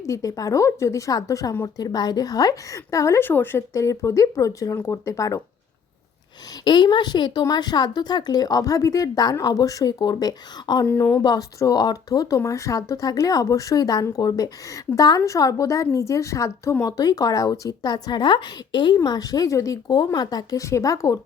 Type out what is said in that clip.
দিতে পারো। যদি সাধ্য সামর্থ্যের বাইরে হয় তাহলে সর্ষের তেলের প্রদীপ প্রজ্বলন করতে পারো। এই মাসে তোমার সাধ্য থাকলে অভাবীদের দান অবশ্যই করবে। অন্ন, বস্ত্র, অর্থ তোমার সাধ্য থাকলে অবশ্যই দান করবে। দান সর্বদা নিজের সাধ্য মতোই করা উচিত। তাছাড়া এই মাসে যদি গোমাতাকে সেবা করতে